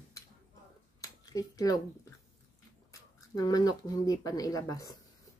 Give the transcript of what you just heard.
Itlog ng manok na hindi pa nailabas.